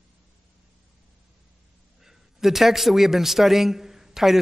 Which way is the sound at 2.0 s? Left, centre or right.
Centre.